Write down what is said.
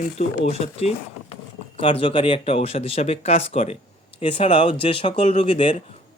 কিন্তু ঔষধটি কার্যকারী একটা ঔষধ হিসাবে কাজ করে। এছাড়াও যে সকল রোগীদের